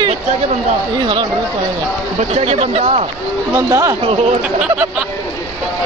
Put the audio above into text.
बच्चा के बंदा? एह् साला अंडरवियर पाए दा। बच्चा के बंदा? बंदा। होर।